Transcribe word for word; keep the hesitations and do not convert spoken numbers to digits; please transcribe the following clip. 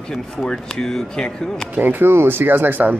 Looking forward to Cancun. Cancun. We'll see you guys next time.